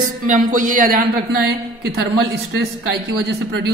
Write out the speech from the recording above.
में हमको ये ध्यान रखना है कि थर्मल स्ट्रेस काय की वजह से प्रोड्यूस।